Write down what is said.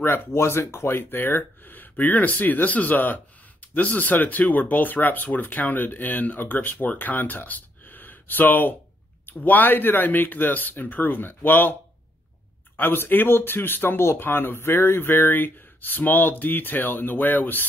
Rep wasn't quite there, but you're going to see this is a set of two where both reps would have counted in a GripSport contest. So why did I make this improvement? Well, I was able to stumble upon a very, very small detail in the way I was